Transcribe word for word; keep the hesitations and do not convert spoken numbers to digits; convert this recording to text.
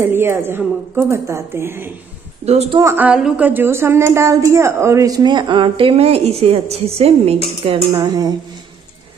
चलिए आज हम आपको बताते हैं। दोस्तों आलू का जूस हमने डाल दिया और इसमें आटे में इसे अच्छे से मिक्स करना है।